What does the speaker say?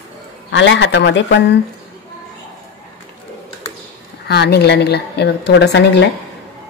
आलाय हातामध्ये पण. हा निघला निघला, हे बघ थोडासा निघलाय.